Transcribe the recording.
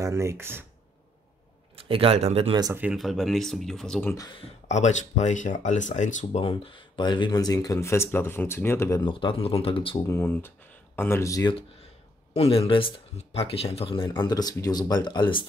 Nix. Egal, dann werden wir es auf jeden Fall beim nächsten Video versuchen, Arbeitsspeicher, alles einzubauen, weil, wie man sehen kann, Festplatte funktioniert, da werden noch Daten runtergezogen und analysiert. Und den Rest packe ich einfach in ein anderes Video, sobald alles